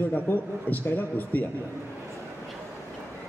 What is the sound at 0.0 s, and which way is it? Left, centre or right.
A man's voice, left.